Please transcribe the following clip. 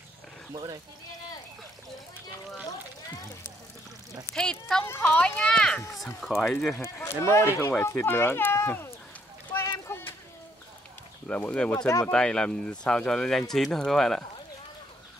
Mỡ đây. Thịt xông khói nha. Xông khói chứ. Mỡ đi. Không phải thịt nướng. Là mỗi người một chân một tay làm sao cho nó nhanh chín thôi các bạn ạ.